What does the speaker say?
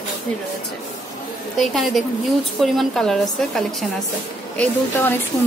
মধ্যে রয়েছে। তো এখানে দেখুন হিউজ পরিমাণ কালার আছে, কালেকশন আছে। এই দুলটা অনেক সুন্দর।